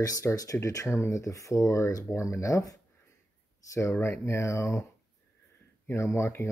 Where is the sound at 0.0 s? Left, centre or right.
Left.